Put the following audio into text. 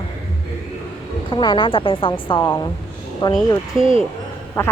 ข้างในน่าจะเป็นซองๆ ตัวนี้อยู่ที่ราคา